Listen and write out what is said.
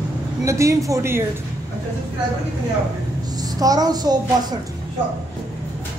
नदीम 48। अच्छा, सब्सक्राइबर कितने हैं आपके? 1762।